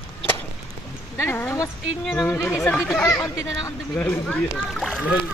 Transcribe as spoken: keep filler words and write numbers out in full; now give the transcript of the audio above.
Dalit, was inyo nang linisan dito ng konti na lang ang dumi.